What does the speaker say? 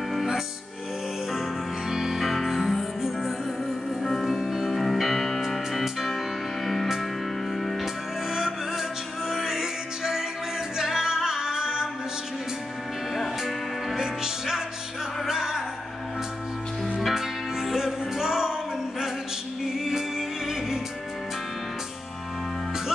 My sweet honey love. Urban jewelry jangling down the street. Make such a rise that every woman that you meet.